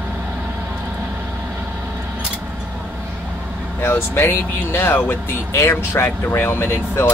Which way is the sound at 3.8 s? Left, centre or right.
Left.